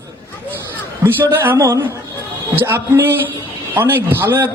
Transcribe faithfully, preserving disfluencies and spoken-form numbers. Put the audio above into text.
বিষয়টা এমন যে আপনি অনেক ভালো।